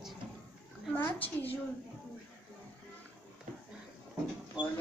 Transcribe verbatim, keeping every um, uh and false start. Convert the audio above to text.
Maig i juny.